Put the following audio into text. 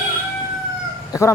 এখন।